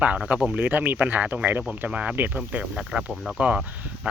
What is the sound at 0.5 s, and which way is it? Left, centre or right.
Speech, right.